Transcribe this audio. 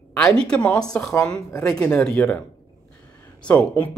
einigermaßen kann regenerieren. So, und